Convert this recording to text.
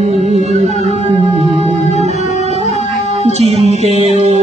Chim kêu.